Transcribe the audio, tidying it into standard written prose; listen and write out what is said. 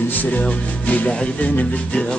Nesra, di lɛid nbeddeɣ,